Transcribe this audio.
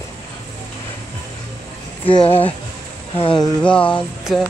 A lot.